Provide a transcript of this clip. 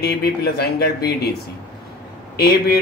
ADB plus angle BDC. AB.